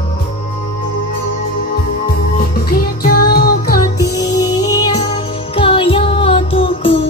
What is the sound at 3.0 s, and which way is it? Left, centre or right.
Music, left.